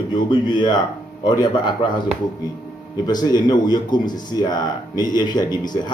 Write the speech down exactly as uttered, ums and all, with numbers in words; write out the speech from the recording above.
Bi a wobɛwie a ɔde aba Accra Hearts of Oak yi, mepɛ sɛ yɛne wo yɛ kɔm sisi a na yɛhwɛ adeɛ bi sɛ.